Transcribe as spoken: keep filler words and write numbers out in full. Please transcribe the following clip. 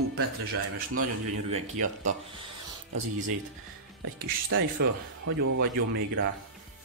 Petrezselymes, nagyon gyönyörűen kiadta az ízét. Egy kis tejföl, hagy olvadjon még rá.